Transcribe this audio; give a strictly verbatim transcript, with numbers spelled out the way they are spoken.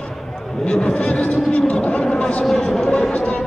In de vierde club.